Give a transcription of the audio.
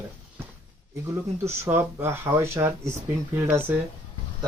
এগুলো কিন্তু সব হাওয়াই শার্ট, স্প্রিংফিল্ড আছে।